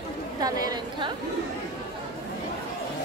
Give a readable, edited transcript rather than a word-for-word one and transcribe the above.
Dalej ręka.